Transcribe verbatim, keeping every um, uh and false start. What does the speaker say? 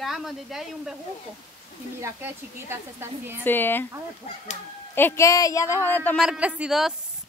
Desde ahí un bejuco. Y mira qué chiquita se está haciendo. Sí. A ver, ¿por qué? Es que ya dejó de tomar Crecidos.